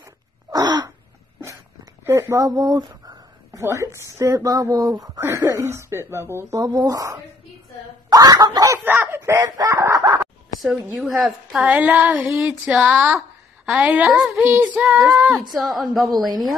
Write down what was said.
Spit bubbles. What? Spit bubbles. You spit bubbles. Bubble. There's pizza. Oh, pizza! Pizza! So you have pizza. I love pizza. I love pizza. There's pizza on Bubblania?